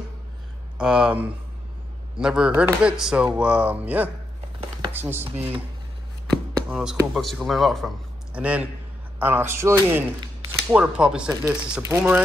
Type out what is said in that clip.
Never heard of it, so yeah, seems to be one of those cool books you can learn a lot from. And then an Australian supporter probably sent this. It's a boomerang.